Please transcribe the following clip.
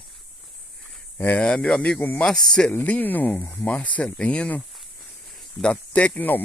É, meu amigo Marcelino, da Tecnomax.